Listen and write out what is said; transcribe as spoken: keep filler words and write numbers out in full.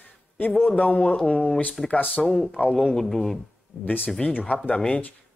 E vou dar uma, uma explicação ao longo do, desse vídeo, rapidamente,